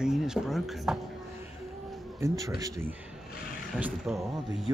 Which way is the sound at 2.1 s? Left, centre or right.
Centre.